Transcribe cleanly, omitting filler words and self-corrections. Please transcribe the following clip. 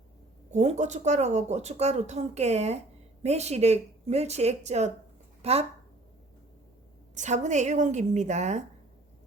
고운 고춧가루하고 고춧가루 통깨, 매실액, 멸치액젓, 밥 4분의 1 공기입니다.